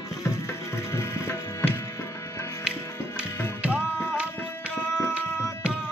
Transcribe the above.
(no speech)